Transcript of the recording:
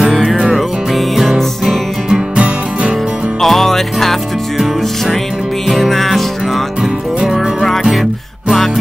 The European Sea. All I'd have to do is train to be an astronaut, then board a rocket, block.